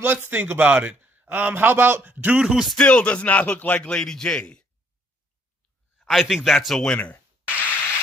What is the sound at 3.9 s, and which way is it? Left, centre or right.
Speech, left.